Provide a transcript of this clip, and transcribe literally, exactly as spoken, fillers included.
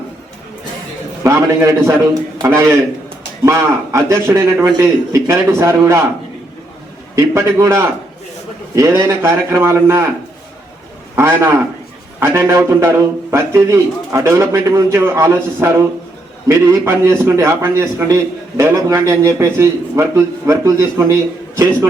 Ramalinga Reddy sir, అలాగే మా అధ్యక్షుడైనటువంటి Tikkareddy sir కూడా ఇప్పటికి కూడా ఏదైనా కార్యక్రమాలున్నా ఆయన అటెండ్ అవుతుంటారు. ప్రతిదీ ఆ డెవలప్మెంట్ గురించి ఆలోచిస్తారు. మీరు ఈ పని చేసుకోండి, ఆ పని చేసుకోండి, డెవలప్ కాండి అని చెప్పేసి వర్కులు వర్కులు చేసుకోండి చేసుకోండి.